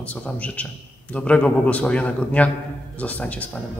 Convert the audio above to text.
Wam życzę. Dobrego, błogosławionego dnia. Zostańcie z Panem Bogiem.